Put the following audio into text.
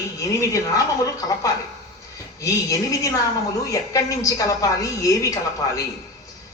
8 నామములు కలపాలి. ఈ 8 నామములు ఎక్కడి నుంచి కలపాలి, ఏవి కలపాలి?